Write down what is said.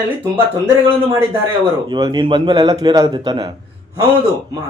ತುಂಬಾ ತೊಂದರೆಗಳನ್ನು ಮಾಡಿದ್ದಾರೆ ಅವರು. ಇವಾಗ ನೀನು ಬಂದ್ಮೇಲೆ ಎಲ್ಲ ಕ್ಲಿಯರ್ ಆಗುತ್ತೆ ತಾನೆ? ಹೌದು.